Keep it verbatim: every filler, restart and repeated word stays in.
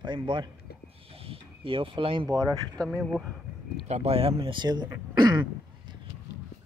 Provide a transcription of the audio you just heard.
Vai embora. E eu falar embora, acho que também vou trabalhar amanhã cedo.